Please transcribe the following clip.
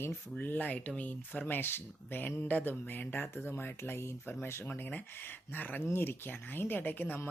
ഫുള്ളായിട്ടും ഈ ഇൻഫർമേഷൻ, വേണ്ടതും വേണ്ടാത്തതുമായിട്ടുള്ള ഈ ഇൻഫർമേഷൻ കൊണ്ടിങ്ങനെ നിറഞ്ഞിരിക്കുകയാണ്. അതിന്റെ ഇടയ്ക്ക്.